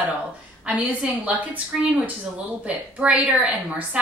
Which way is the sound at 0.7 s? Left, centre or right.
Right.